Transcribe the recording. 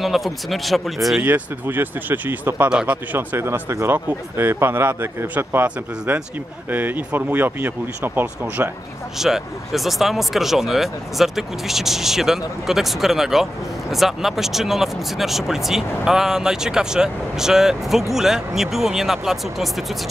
Na funkcjonariusza policji. Jest 23 listopada 2011 roku. Pan Radek przed Pałacem Prezydenckim informuje opinię publiczną polską, że zostałem oskarżony z artykułu 231 Kodeksu Karnego za napaść czynną na funkcjonariusza policji, a najciekawsze, że w ogóle nie było mnie na placu Konstytucji.